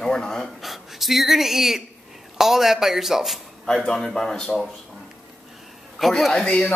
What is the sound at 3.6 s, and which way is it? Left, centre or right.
Speech, centre.